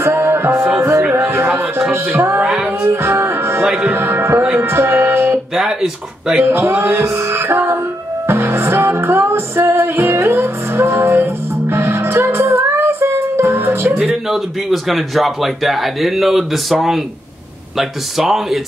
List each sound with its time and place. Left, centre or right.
0.0 s music: right
1.1 s a sound: right
1.6 s music: right
7.2 s music: right
11.0 s music: right
14.3 s speech: centre